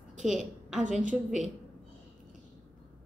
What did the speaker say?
Que a gente vê.